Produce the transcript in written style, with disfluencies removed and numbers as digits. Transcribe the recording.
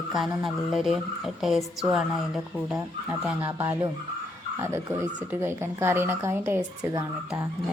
കഴിക്കാനും നല്ലൊരു ടേസ്റ്റുമാണ്. അതിന്റെ കൂടെ ആ തേങ്ങാപ്പാലും അതൊക്കെ ഒഴിച്ചിട്ട് കഴിക്കാൻ കറീനേക്കാളും ടേസ്റ്റ് ഇതാണ് കേട്ടോ.